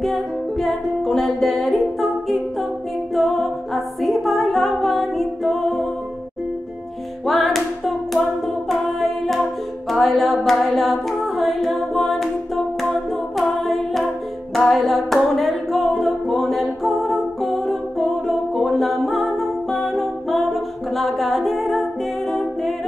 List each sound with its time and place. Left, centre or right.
0.0 s music: centre
7.2 s hands: centre
8.6 s music: centre
22.3 s a capella: centre